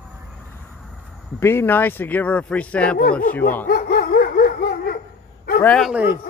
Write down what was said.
Be nice and give her a free sample if she wants. Brantley's.